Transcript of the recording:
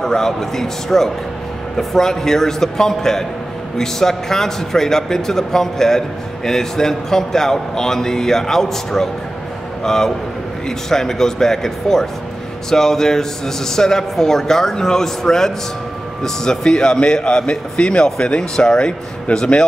Out with each stroke. The front here is the pump head. We suck concentrate up into the pump head, and it's then pumped out on the outstroke each time it goes back and forth. So this is set up for garden hose threads. This is a female fitting, sorry. There's a male